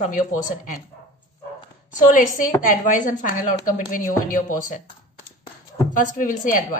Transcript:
From your person end. So let's see the advice and final outcome between you and your person. First we will see advice.